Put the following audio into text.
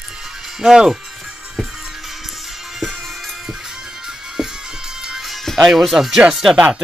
No! I was just about to